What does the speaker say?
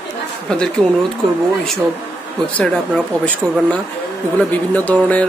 আপনাদেরকে অনুরোধ করব, এইসব ওয়েবসাইটে আপনারা প্রবেশ করবেন না। এগুলো বিভিন্ন ধরনের।